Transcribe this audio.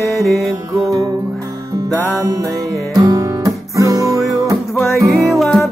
Берегу данное, целую твои ладони.